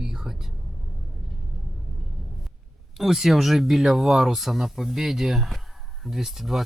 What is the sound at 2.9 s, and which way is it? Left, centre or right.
Speech, centre.